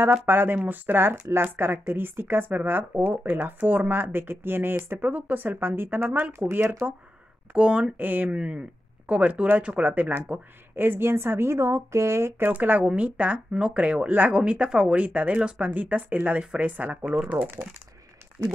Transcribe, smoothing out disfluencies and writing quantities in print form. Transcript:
Para demostrar las características, ¿verdad? O la forma de que tiene este producto. Es el pandita normal cubierto con cobertura de chocolate blanco. Es bien sabido que creo que la gomita, no creo, la gomita favorita de los panditas es la de fresa, la color rojo. Y